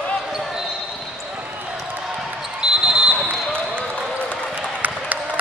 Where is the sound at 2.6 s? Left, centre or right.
Centre.